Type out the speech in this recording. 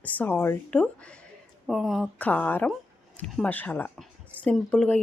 Salt, కారం, మసాలా. సింపుల్గా.